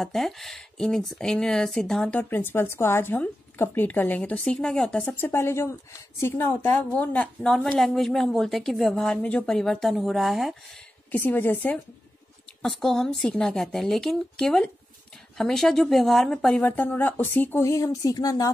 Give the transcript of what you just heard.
हैं। इन सिद्धांत और प्रिंसिपल्स को आज हम कंप्लीट कर लेंगे। तो सीखना क्या होता है? सबसे पहले जो सीखना होता है वो नॉर्मल लैंग्वेज में हम बोलते हैं कि व्यवहार में जो परिवर्तन हो रहा है किसी वजह से, उसको हम सीखना कहते हैं। लेकिन केवल हमेशा जो व्यवहार में परिवर्तन हो रहा है उसी को ही हम सीखना ना।